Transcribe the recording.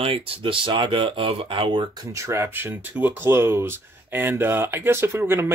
The saga of our contraption to a close. And I guess if we were going to